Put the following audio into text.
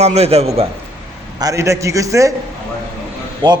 মামলা হয়ে যাবো গা। আর এটা কি কইছে?